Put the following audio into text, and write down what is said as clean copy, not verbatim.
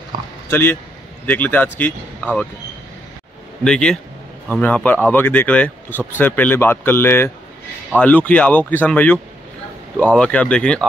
चलिए देख लेते हैं आज की आवक है। देखिए हम यहाँ पर आवक देख रहे हैं। तो सबसे पहले बात कर ले आलू की आवक किसान भाइयों। तो आवक आप देखेंगे।